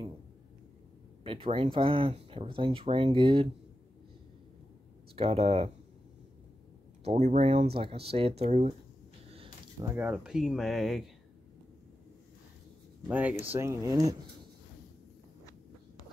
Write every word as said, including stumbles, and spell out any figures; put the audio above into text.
It's ran fine. Everything's ran good. It's got a uh, forty rounds, like I said, through it. And I got a P mag magazine in it.